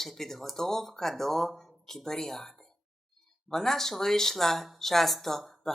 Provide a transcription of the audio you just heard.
Підготовка до кіберіади. Вона ж вийшла часто.